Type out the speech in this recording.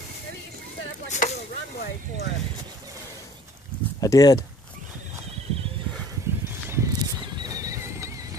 Maybe you should set up like a little runway for it. I did.